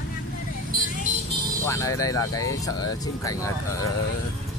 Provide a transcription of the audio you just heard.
Các bạn ơi, đây là cái chợ chim cảnh ở.